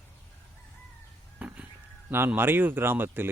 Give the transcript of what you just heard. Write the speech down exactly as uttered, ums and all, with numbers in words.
நான் மறையூர் கிராமத்தில்.